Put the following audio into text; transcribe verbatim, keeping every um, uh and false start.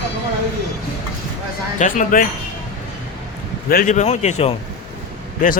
જસમતભાઈ, વેલજીભાઈ, શું કહેશો? બે.